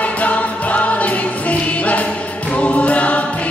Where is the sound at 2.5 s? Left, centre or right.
Left.